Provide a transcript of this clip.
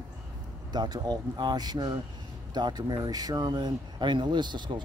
Dr. Alton Ochsner, Dr. Mary Sherman. I mean, the list just goes